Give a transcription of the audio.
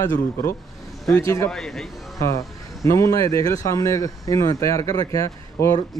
ज़रूर करो। तो ये चीज़ का हाँ नमूना ये देख लो, सामने इन्होंने तैयार कर रखा है। और।